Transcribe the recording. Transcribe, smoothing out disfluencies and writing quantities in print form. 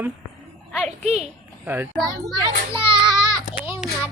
અડધી. માટલા એ.